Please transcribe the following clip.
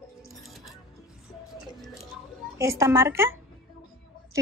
Esta marca.